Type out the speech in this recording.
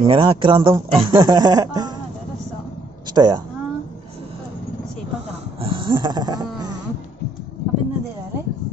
ഇങ്ങനെ ആക്രാന്തം ഇഷ്ടയാ? ഷേപ്പാക്കണം. അപ്പൊ ഇന്ന്.